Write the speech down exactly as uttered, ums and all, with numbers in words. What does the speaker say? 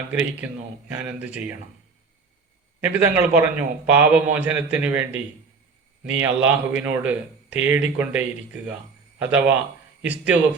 ആഗ്രഹിക്കുന്നു, ഞാൻ എന്തു ചെയ്യണം? നബി തങ്ങൾ പറഞ്ഞു, പാപമോചനത്തിന് വേണ്ടി നീ അള്ളാഹുവിനോട് തേടിക്കൊണ്ടേയിരിക്കുക, അഥവാ ഇസ്തിഗ്ഫാർ.